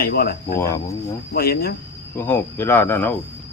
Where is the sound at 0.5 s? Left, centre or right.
Centre.